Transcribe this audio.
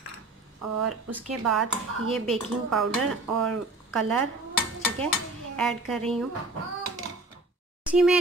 और उसके बाद ये बेकिंग पाउडर और कलर, ठीक है, ऐड कर रही हूँ। इसी में।